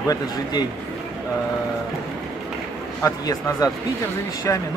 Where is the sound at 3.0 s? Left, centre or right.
Left.